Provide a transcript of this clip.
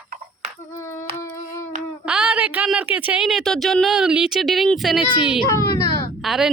আরে কান্নার কে এই নে, তোর জন্য লিচু ড্রিঙ্কস এনেছি। আরে।